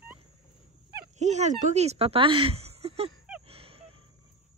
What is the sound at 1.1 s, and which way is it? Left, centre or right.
Speech, right.